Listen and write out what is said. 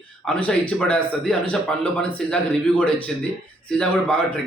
అనుష ఇచ్చి పడేస్తుంది. అనుష పనిలో పని శ్రీజాకి రివ్యూ కూడా ఇచ్చింది. శ్రీజ కూడా బాగా.